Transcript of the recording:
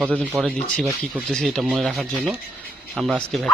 কতদিন পরে দিচ্ছি বা কী করতেছি এটা মনে রাখার জন্য আমরা আজকে।